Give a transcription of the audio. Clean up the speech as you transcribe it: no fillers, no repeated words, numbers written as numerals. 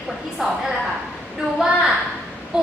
คนที่สองเนี่ยแหละค่ะ ดูว่า